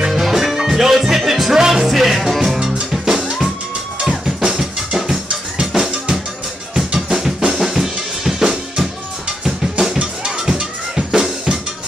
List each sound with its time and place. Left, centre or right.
0.1 s music: centre
4.4 s music: centre
6.9 s drum kit: centre
9.4 s drum: centre
9.9 s music: centre